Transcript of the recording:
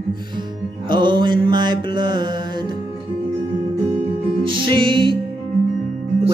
Oh, in my blood. She.